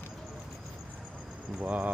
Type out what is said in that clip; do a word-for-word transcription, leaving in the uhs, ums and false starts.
वाह।